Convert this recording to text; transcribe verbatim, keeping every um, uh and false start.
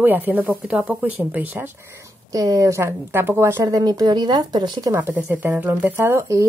Voy haciendo poquito a poco y sin prisas. Eh, o sea, tampoco va a ser de mi prioridad, pero sí que me apetece tenerlo empezado y